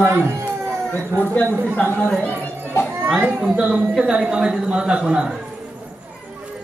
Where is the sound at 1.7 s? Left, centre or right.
Left.